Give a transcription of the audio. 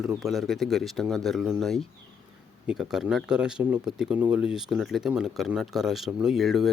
రూపాయల వరకు అయితే గరిష్టంగా ధరలు ఉన్నాయి. ఇక కర్ణాటక రాష్ట్రంలో పత్తి కొనుగోలు చూసుకున్నట్లయితే మన కర్ణాటక రాష్ట్రంలో 7,000.